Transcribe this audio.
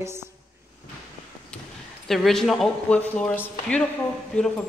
The original oak wood floors, beautiful, beautiful,